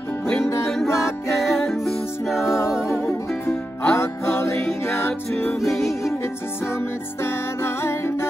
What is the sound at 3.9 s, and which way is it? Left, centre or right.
Music, left.